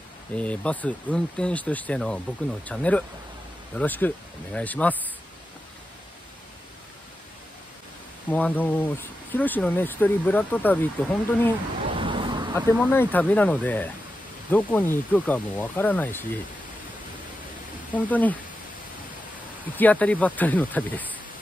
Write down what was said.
バス運転手としての僕のチャンネル、よろしくお願いします。もうひろしのね、一人ブラッド旅って本当にあてもない旅なので、どこに行くかもわからないし、本当に行き当たりばったりの旅です。